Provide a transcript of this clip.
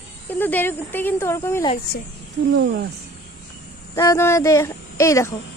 কিন্তু দেখতে কিন্তু ওরকমই লাগছে। তুলো গাছ। তাহলে তোমরা এই দেখো।